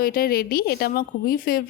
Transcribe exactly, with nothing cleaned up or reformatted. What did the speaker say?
এটা রেডি। এটা আমার খুবই ফেভারিট।